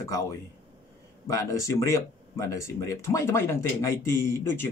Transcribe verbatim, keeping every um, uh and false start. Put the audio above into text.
ក្រោយ បាទ នៅសៀមរាប បាទ នៅសៀមរាបថ្មីថ្មីហ្នឹងទេ ថ្ងៃទីដូចជា